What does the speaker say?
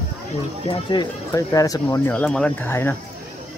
त्यहाँ चाहिँ खै प्यारासुट मर्ने होला, मलाई पनि थाहा छैन।